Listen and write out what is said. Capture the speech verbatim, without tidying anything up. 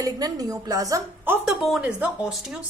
Malignant neoplasm of the bone is the osteosarcoma.